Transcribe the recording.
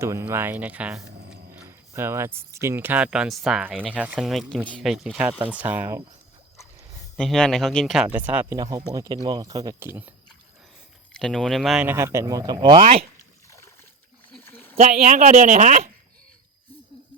ตุนไว้นะคะ เพื่อว่ากินข้าวตอนสายนะคะ ฉันไม่เคยกินข้าวตอนเช้า ในเฮือนเนี่ยเขากินข้าวแต่เช้าพี่น้อง 6 โมง 7 โมงเขาก็กิน แต่หนูเนี่ยไม่นะคะ 8 โมงก็ โอ๊ย จะอิหยังก็เดี๋ยวนี้ฮะ